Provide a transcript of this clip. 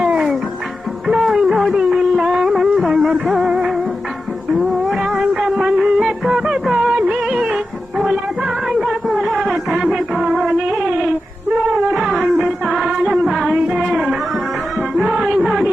நோய் நொடி இல்லாமல் வளர்க. ஊராண்ட மன்னர் புகழ் போலே, உலகாண்ட புலவர் தமிழ் போலே, நூறாண்டு காலம் வாழ்க. நோய் நொடி.